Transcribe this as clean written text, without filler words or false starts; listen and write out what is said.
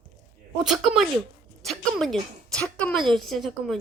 잠깐만요. 잠깐만요. 잠깐만요. 진짜 잠깐만요.